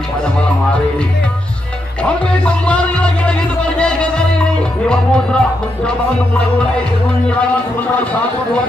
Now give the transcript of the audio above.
Pada malam hari ini. Oke, kembali lagi untuk jaga kali ini. Dewa Putra mencoba untuk melakukan eksekusi penyerangan sementara 1, 2.